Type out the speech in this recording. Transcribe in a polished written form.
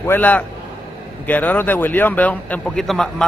Escuela Guerreros de William, veo un poquito más.